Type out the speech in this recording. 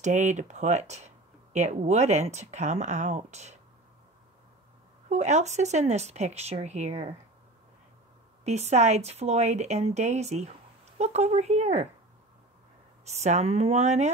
Stayed put. It wouldn't come out. Who else is in this picture here? Besides Floyd and Daisy, look over here. Someone